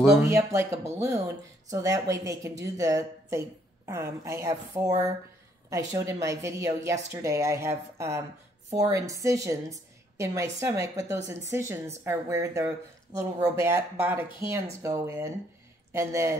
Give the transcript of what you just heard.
Blow you up like a balloon, so that way they can do I have four, I showed in my video yesterday, I have four incisions in my stomach, but those incisions are where the little robotic hands go in, and then